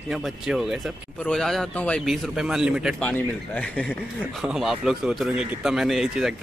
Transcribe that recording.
यहाँ बच्चे हो गए सब। पर रोज़ आ जाता हूँ भाई, 20 रुपये में अनलिमिटेड पानी मिलता है। अब आप लोग सोच रहे होंगे कितना मैंने यही चीज़।